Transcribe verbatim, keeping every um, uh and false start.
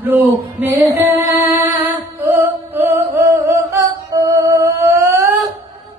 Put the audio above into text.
ลูกแม่ โอ้โอ้โอ้โอ้โอ้